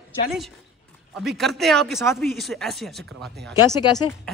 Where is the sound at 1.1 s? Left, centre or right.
Centre.